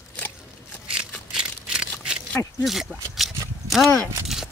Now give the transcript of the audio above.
哎，别说。哎。